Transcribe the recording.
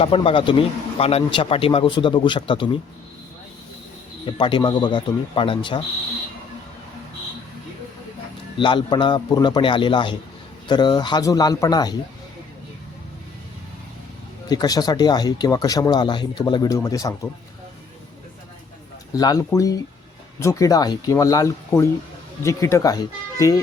आपण बघा तुम्ही पानांच्या पाठीमागं सुद्धा बघू शकता तुम्ही. हे पाठीमागं बघा तुम्ही, पानांच्या लालपणा पूर्णपणे आलेला आहे. तर हा जो लालपणा आहे ते कशासाठी आहे किंवा कशामुळे आला आहे, मी तुम्हाला व्हिडिओमध्ये सांगतो. लाल कोळी जो किडा आहे किंवा लाल कोळी जे कीटक आहे ते.